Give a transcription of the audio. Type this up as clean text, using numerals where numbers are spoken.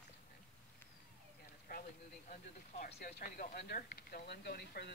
Again, it's probably moving under the car. See, I was trying to go under. Don't let him go any further.